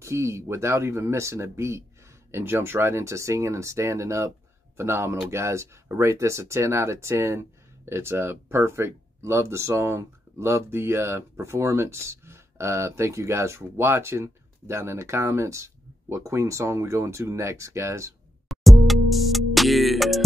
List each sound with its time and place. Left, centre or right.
0.0 s speech: right
18.5 s music: centre